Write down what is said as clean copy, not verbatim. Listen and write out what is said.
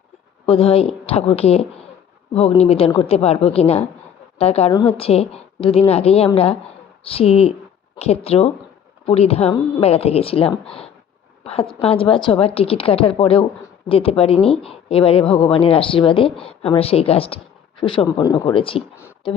বোধহয় ঠাকুরকে ভোগ নিবেদন করতে পারবো কি না। তার কারণ হচ্ছে দুদিন আগেই আমরা শ্রীক্ষেত্র পুরীধাম বেড়াতে গেছিলাম। পাঁচবার ছবার টিকিট কাটার পরেও যেতে পারিনি। এবারে ভগবানের আশীর্বাদে আমরা সেই কাজটি সুসম্পন্ন করেছি। তো।